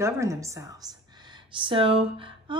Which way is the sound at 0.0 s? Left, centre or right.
Centre.